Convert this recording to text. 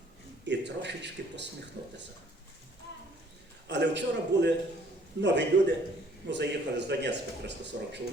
І трошечки посміхнутися. Але вчора були нові люди, ну, заїхали з Донецька 340 чоловік.